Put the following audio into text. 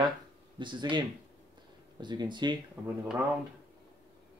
This is the game. As you can see, I'm running around.